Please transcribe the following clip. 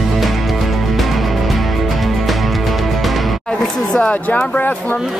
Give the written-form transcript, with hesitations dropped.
Hi, this is John Brass from